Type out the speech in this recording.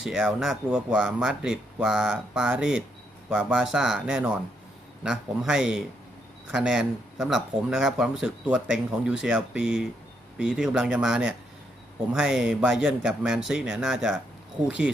น่ากลัวกว่ามาดริดกว่าปารีสกว่าบาร์ซ่าแน่นอน นะผมให้ คะแนนสำหรับผมนะครับ ความรู้สึกตัวเต็งของ UCL ปีที่กำลังจะมาเนี่ย ผมให้บาเยิร์นกับแมนซีเนี่ยน่าจะคู่คี่